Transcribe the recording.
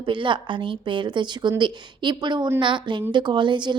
పిల్ల అని పేరు తెచ్చుకుంది. ఇప్పుడు ఉన్న రెండు కాలేజీలు.